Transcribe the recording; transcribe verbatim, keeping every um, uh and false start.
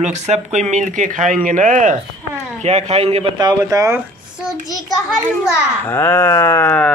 लोग सब कोई मिल के खाएंगे ना? हाँ। क्या खाएंगे बताओ बताओ। सूजी का हलवा। हाँ।